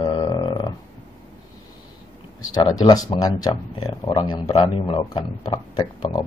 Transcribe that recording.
Secara jelas mengancam ya orang yang berani melakukan praktek pengobatan.